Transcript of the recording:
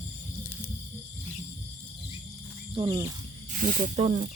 ต้น มีแต่ต้น